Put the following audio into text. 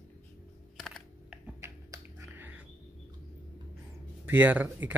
Biar ikan.